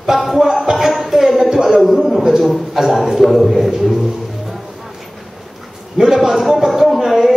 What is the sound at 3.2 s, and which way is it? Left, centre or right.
Speech, centre.